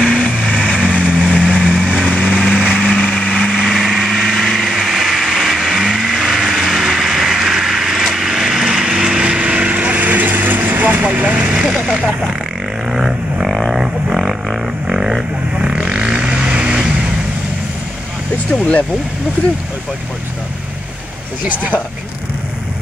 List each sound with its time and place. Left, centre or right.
0.0 s vehicle: centre
0.5 s vehicle: centre
2.5 s light engine: centre
2.9 s light engine: centre
3.6 s vehicle: centre; by 11.5 s right
11.5 s vehicle: right
12.9 s a sound: centre
15.0 s vehicle: centre
18.5 s vehicle: left